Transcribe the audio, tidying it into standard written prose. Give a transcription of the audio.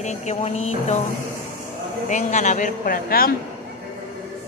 Miren qué bonito. Vengan a ver por acá.